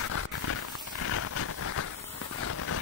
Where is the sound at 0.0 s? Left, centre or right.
Left.